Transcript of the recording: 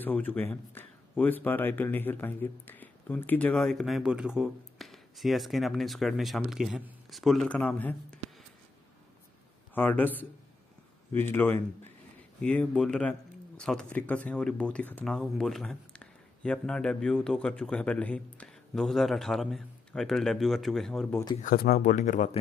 हो चुके हैं, वो इस बार आईपीएल नहीं खेल पाएंगे। तो उनकी जगह एक नए बॉलर को सीएसके ने अपने स्क्वाड में शामिल किया है। इस बॉलर का नाम है हार्डस विजलोइन। ये बॉलर है साउथ अफ्रीका से हैं और ये बहुत ही खतरनाक बॉलर हैं। ये अपना डेब्यू तो कर चुके हैं पहले ही 2018 में आईपीएल डेब्यू कर चुके हैं और बहुत ही खतरनाक बॉलिंग करवाते हैं।